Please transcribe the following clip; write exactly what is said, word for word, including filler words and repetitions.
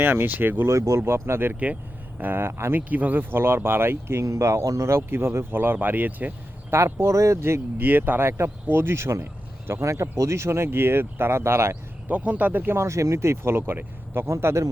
আমি সেগুলোই বলবো আপনাদেরকে। আমি কিভাবে ফলোয়ার বাড়াই কিংবা অন্যরাও কিভাবে ফলোয়ার বাড়িয়েছে, তারপরে যে গিয়ে তারা একটা পজিশনে, যখন একটা পজিশনে গিয়ে তারা দাঁড়ায়, তখন তাদেরকে মানুষ এমনিতেই ফলো করে, তখন তাদের।